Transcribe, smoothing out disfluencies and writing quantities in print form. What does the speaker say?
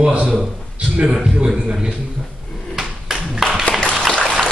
모아서 천명할 필요가 있는 거 아니겠습니까?